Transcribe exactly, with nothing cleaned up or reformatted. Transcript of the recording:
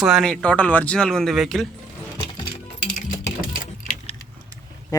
కానీ total original ఉంది vehicle.